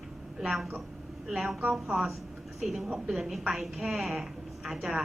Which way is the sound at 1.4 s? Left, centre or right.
Right.